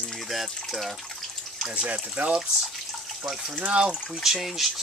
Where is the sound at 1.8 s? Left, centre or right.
Right.